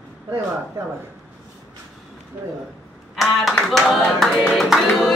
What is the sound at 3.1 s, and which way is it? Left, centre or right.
Music, centre.